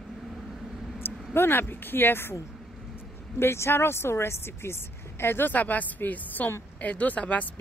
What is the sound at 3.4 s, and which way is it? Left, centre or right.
Speech, left.